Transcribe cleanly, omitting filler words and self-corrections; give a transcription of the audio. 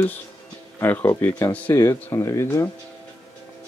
I hope you can see it on the video.